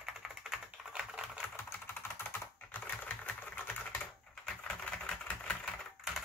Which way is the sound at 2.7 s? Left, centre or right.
Left.